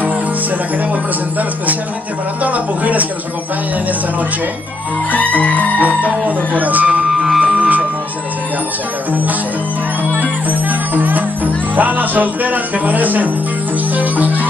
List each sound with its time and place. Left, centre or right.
2.4 s a sound: right
5.1 s music: left
5.8 s music: right
7.2 s music: centre
7.5 s music: right
10.2 s music: right